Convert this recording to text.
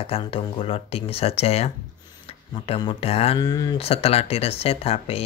Akan tunggu loading saja ya. Mudah-mudahan setelah direset HP.